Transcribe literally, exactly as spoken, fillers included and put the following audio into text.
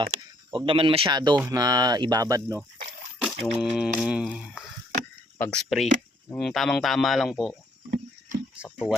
Huwag naman masyado na ibabad, no, yung pag-spray. Yung tamang-tama lang po. Saktuhan.